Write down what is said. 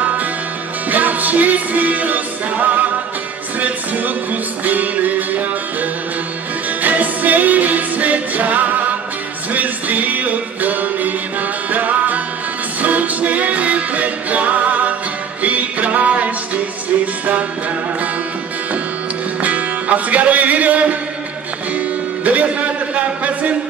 Капчици роса сред сухостинен вятър, есенни цветя, звезди в тъмнината, слънчеви петна, играещи с листата. А сега да ви видим дали я знаете тая песен.